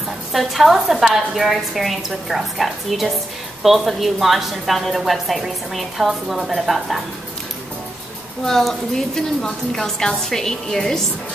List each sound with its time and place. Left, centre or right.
0.3 s a woman's voice: centre
8.5 s a woman's voice: centre